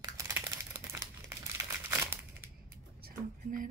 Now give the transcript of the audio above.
Let's open it.